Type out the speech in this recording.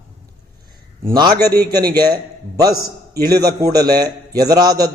ನಾಗರಿಕನಿಗೆ bus ಇಳಿದ ಕೂಡಲೇ ಎದುರಾದ.